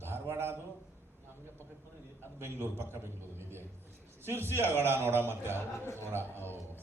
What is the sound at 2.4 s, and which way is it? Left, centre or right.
A man's voice, right.